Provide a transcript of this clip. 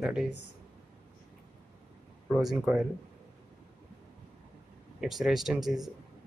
That is closing coil. Its resistance is